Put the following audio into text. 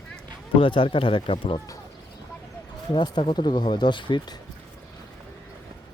পুরো 4 কাঠার একটা প্লট। রাস্তা কতটুকু হবে? 10 ফিট।